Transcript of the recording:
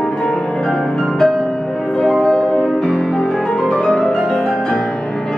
(no speech)